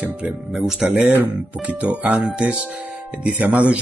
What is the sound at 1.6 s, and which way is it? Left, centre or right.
Speech, right.